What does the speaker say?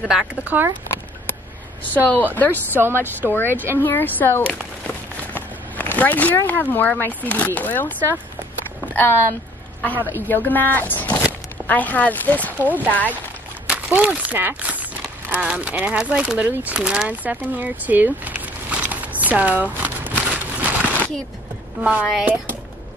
The back of the car. So there's so much storage in here. So right here I have more of my CBD oil stuff. I have a yoga mat. I have this whole bag full of snacks. And it has like literally tuna and stuff in here too. So keep my